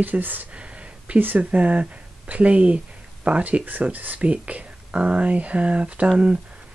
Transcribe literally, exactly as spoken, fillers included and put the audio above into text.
Latest piece of uh, play batik, so to speak. I have done.